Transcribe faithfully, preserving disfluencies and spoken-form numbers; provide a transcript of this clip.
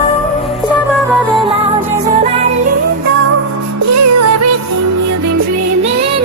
Top of all the mountains, a valley low. Give you everything you've been dreaming.